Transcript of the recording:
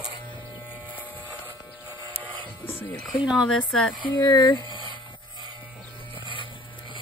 So you clean all this up here.